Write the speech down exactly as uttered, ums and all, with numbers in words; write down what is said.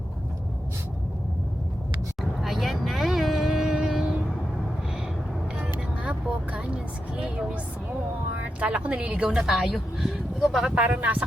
Ayan na. Ayan na nga po, Canyon Ski Resort. Kala ko naliligaw na tayo. Hindi ko bakit parang nasa